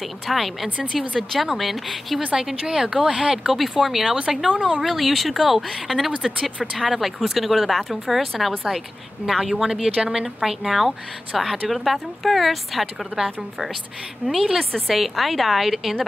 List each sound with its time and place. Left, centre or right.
0.3 s a woman's voice: centre
2.3 s speech: centre
3.4 s a woman's voice: centre
4.8 s a woman's voice: centre